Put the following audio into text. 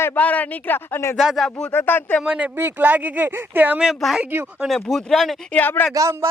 બહાર નીકળ્યા અને ઝાઝા ભૂત હતા ને તે મને બીક લાગી ગઈ, તે અમે ભાગ્યું અને ભૂત રહ્યા ને એ આપણા ગામ.